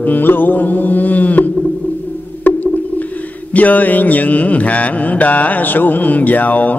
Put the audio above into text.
Luôn. Với những hạng đã xuống vào.